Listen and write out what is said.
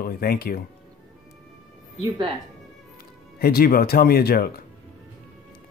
Thank you. You bet. Hey, Jibo, tell me a joke.